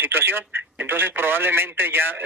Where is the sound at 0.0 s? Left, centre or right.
Right.